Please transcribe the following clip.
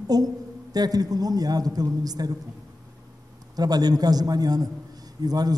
Ou técnico nomeado pelo Ministério Público. Trabalhei no caso de Mariana, em vários